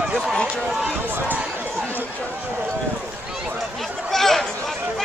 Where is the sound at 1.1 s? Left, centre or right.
Right.